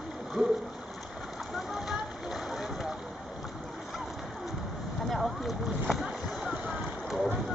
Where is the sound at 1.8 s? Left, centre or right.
Centre.